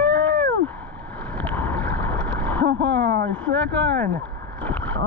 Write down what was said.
Oh, second.